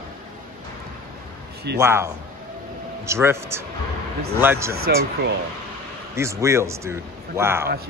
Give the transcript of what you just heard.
Jesus. Wow. Drift legend. So cool. These wheels, dude. Wow.